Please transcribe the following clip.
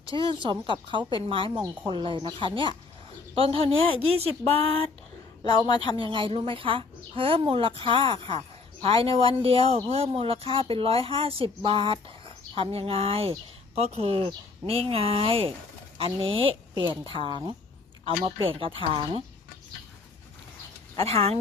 ชื่นสมกับเขาเป็นไม้มงคลเลยนะคะเนี่ย ต้นเท่านี้20 บาท เรามาทำยังไงรู้ไหมคะ เพิ่มมูลค่าค่ะ ภายในวันเดียวเพิ่มมูลค่าเป็น150 บาททำยังไง ก็คือนี่ไง อันนี้เปลี่ยนถาง เอามาเปลี่ยนกระถาง กระถาง